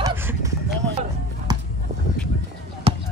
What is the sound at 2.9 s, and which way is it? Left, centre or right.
Basketball bounce, centre.